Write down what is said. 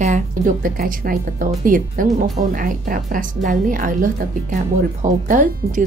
ការយកទៅកែច្នៃបន្តទៀត។ អញ្ចឹងបងប្អូនអាចប្រើប្រាស់ស្ដៅនេះឲ្យលើសទៅពីការបរិភោគទៅជឿ។